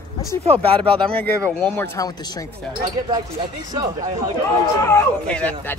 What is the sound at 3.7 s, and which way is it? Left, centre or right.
Speech, centre.